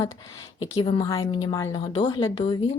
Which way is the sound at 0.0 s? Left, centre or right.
Centre.